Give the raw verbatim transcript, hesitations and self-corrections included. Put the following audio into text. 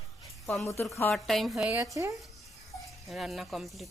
পম্বতুর খাওয়ার টাইম হয়ে গেছে, রান্না কমপ্লিট।